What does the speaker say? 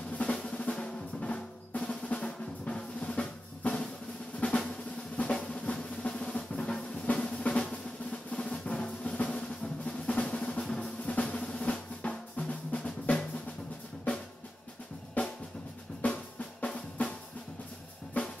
(no speech)